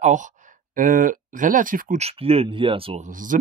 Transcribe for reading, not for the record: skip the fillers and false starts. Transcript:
Auch relativ gut spielen hier so.